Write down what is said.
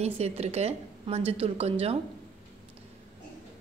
சேர்த்துருக்கேன். மஞ்சத்தூள் கொஞ்சம்.